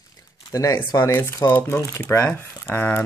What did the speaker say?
The next one is called Monkey Breath, and